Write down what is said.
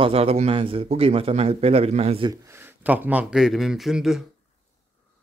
Bazarda bu mənzil, bu qiymətə belə bir mənzil tapmaq qeyri-mümkündür.